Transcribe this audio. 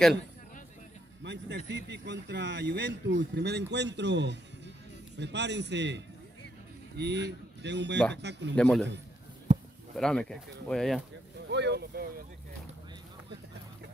Manchester City contra Juventus, primer encuentro. Prepárense y den un buen espectáculo. Démosle. Espérame que voy allá.